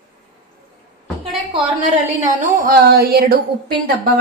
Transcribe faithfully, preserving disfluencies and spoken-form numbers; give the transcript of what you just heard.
ಈ ಕಡೆ ಕಾರ್ನರ್ ಅಲ್ಲಿ ನಾನು ಎರಡು ಉಪ್ಪಿನ ಡಬ್ಬ.